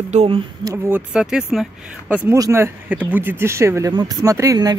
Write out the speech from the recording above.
Дом. Вот, соответственно, возможно, это будет дешевле. Мы посмотрели на